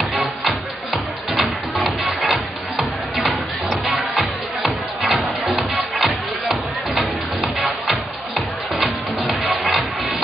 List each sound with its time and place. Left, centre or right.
0.1 s music: centre
7.5 s music: centre